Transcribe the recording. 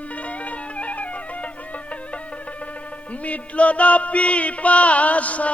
মিটল না পিপাসা।